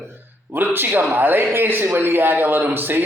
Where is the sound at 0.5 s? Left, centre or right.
Right.